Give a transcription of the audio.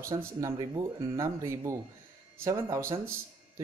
6.000, 6.000. 7,000.